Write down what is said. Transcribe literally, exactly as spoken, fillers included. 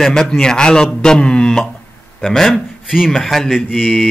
مبني على الضم، تمام، في محل الايه؟